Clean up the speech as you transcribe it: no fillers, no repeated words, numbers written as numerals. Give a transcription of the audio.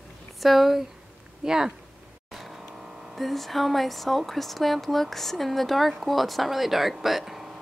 So yeah. This is how my salt crystal lamp looks in the dark. Well, it's not really dark, but.